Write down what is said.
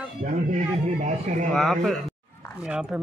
General secretary Shri Bhaskar Rao. यहाँ पे।